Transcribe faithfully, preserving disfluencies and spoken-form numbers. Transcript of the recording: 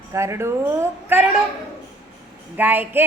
કરડું કરડું. ગાય કે.